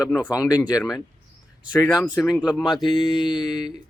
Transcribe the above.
ક્લબનો founding chairman. Shriram swimming ક્લબમાંથી.